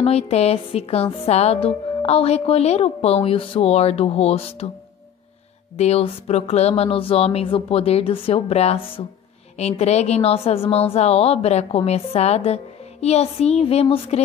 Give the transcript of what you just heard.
Anoitece cansado ao recolher o pão e o suor do rosto. Deus proclama nos homens o poder do seu braço, entrega em nossas mãos a obra começada e assim vemos crescer.